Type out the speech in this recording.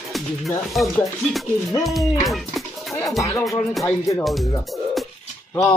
You know the chicken. 哎呀，晚上说你开一个头了。